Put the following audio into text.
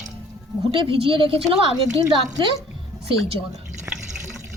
ঘুটে ভিজিয়ে রেখেছিলাম আগের দিন রাত্রে, সেই জল।